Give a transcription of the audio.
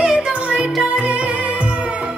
হৃদয় টানে।